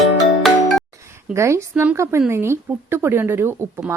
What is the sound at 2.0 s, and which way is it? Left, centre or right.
A woman's voice, right.